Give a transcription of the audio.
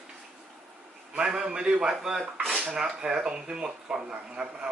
ไม่ได้วัดว่าชนะแพ้ตรงที่หมดก่อนหลังครับ